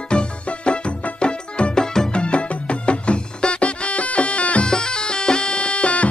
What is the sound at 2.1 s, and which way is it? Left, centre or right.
Music, left.